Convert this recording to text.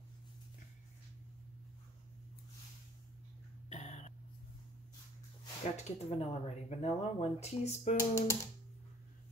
And I got to get the vanilla ready. Vanilla, 1 teaspoon.